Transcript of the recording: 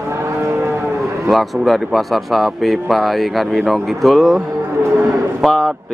Langsung dari Pasar Sapi Paingan Winong Kidul, Pati.